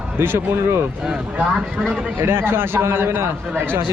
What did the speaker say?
215। এটা 180 ভাঙা যাবে না? 180।